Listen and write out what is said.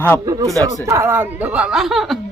ভাব চলে আসছে। বাবা।